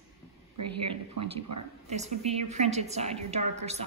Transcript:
Right here, the pointy part. This would be your printed side, your darker side.